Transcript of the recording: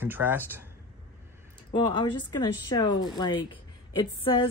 Contrast. Well, I was just gonna show, like, it says